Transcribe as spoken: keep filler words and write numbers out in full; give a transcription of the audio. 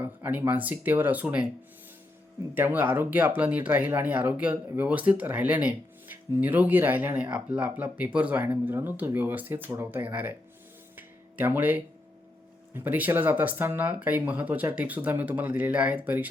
आणि मानसिकतेवर असू नये. त्यामुळे आरोग्य आपलं नीट राहील आणि आरोग्य व्यवस्थित राहिल्याने, निरोगी राहिल्याने आपला आपला पेपर जो आहे ना मित्रांनो, तो व्यवस्थित सोडवता येणार आहे. त्यामुळे परीक्षेला जात असताना काही महत्त्वाच्या टिप्ससुद्धा मी तुम्हाला दिलेल्या आहेत. परीक्षा.